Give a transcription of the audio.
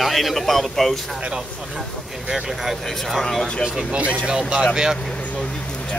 In een bepaalde post. En dan Anouk in werkelijkheid heeft ze haar Misschien was het wel daadwerkelijk een Monique.